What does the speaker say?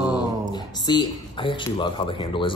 See, I actually love how the handle is.